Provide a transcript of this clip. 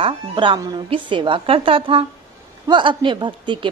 ब्राह्मणों की सेवा करता था। वह अपने भक्ति के